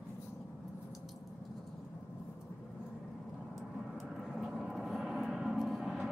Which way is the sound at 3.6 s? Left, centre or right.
Centre.